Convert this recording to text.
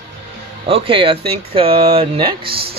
Okay, I think next.